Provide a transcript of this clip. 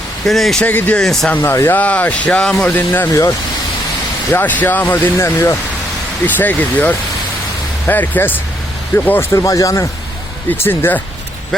Yine işe gidiyor insanlar. Yaş yağmur dinlemiyor. Yaş yağmur dinlemiyor. İşe gidiyor. Herkes bir koşturmacanın içinde.